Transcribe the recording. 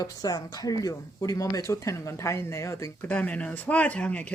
엽산, 칼륨, 우리 몸에 좋다는 건 다 있네요. 그 다음에는 소화장애.